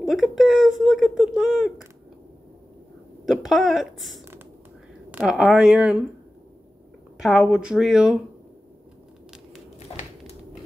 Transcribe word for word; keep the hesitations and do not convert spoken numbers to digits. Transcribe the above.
Look at this. Look at the look. The pots, the iron, power drill.